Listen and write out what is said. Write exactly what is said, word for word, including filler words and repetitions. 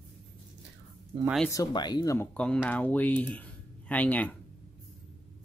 Máy số bảy là một con Na Uy hai ngàn.